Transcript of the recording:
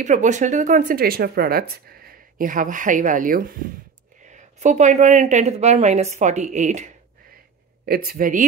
Proportional to the concentration of products, you have a high value. 4.1 into 10 to the power minus 48. It's very